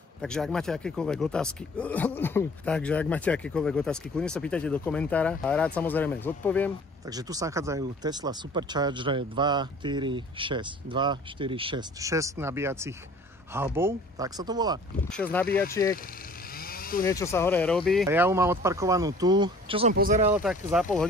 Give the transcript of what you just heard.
Takže ak máte akékoľvek otázky, kľudne sa pýtajte do komentára a rád samozrejme zodpoviem. Takže tu sa nachádzajú Tesla Supercharger 2, 4, 6, 2, 4, 6, 6 nabíjacích hubov, tak sa to volá. 6 nabíjačiek, tu niečo sa hore robí. Ja ju mám odparkovanú tu. Čo som pozeral, tak za pol hodinu